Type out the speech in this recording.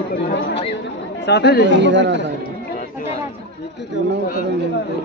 साथे जाइए। इधर आ।